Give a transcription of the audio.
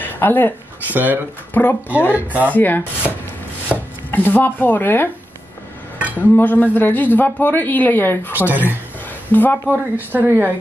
Ale ser, proporcje. Jajka. Dwa pory. Możemy zdradzić? Dwa pory i ile jajek wchodzi? Cztery. Dwa pory i cztery jajka.